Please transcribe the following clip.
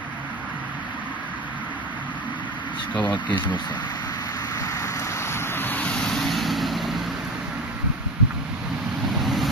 鹿を発見しました。